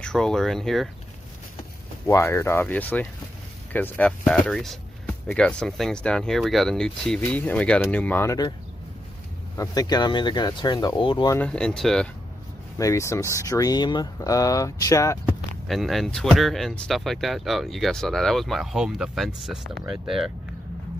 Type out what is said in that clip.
Controller in here, wired obviously, because F batteries. We got some things down here. We got a new TV and we got a new monitor. I'm thinking I'm either going to turn the old one into maybe some stream chat and Twitter and stuff like that. Oh, you guys saw that. That was my home defense system right there.